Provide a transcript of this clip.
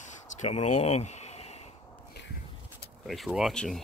It's coming along. Thanks for watching.